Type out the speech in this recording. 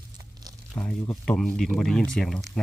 ปลาอยู่กับตมดินบ่ได้ยินเสียงดอก